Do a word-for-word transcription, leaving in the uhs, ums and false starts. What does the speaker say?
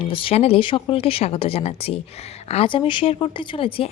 চ্যানেলে সকলকে স্বাগত জানাচ্ছি। আজ আমি শেয়ার করতে চলেছি।